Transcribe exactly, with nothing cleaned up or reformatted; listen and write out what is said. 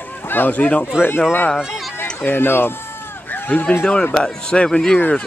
As long as he don't threaten their lives. And uh, he's been doing it about seven years.